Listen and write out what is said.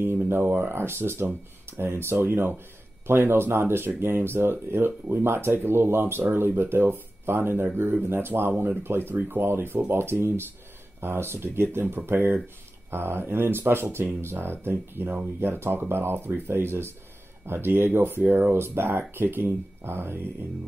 And know our system. And so, you know, playing those non-district games, we might take a little lumps early, but they'll find in their groove. And that's why I wanted to play three quality football teams, so to get them prepared. And then special teams, I think, you know, you got to talk about all three phases. Diego Fierro is back kicking, and